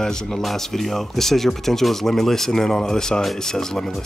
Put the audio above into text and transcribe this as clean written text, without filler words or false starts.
As in the last video, it says your potential is limitless, and then on the other side it says limitless.